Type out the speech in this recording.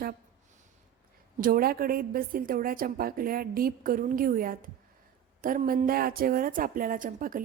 जेवढ्या कढईत बसतील तेवढ्या चंपाकल्या डीप करून घेऊयात. तर मंद आचेवरच आपल्याला चंपाकली.